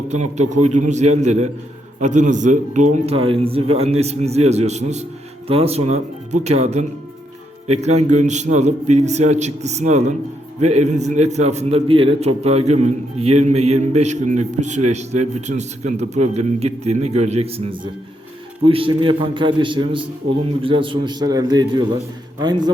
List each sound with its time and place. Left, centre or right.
0.1 s a man's voice: right